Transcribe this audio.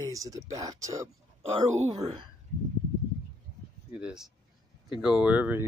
Days of the bathtub are over. Look at this. He can go wherever he